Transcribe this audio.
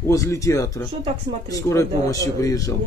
Возле театра. Что так смотреть? Скорой помощью приезжал.